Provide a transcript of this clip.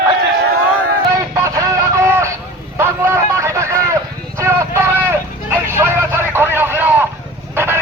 এই 5ই আগস্ট বাংলার মাটি থেকে চিরতরে এই স্বৈরাচারী খুনি হাসিনা।